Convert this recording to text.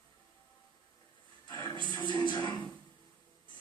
Dayak mı istiyor senin canın?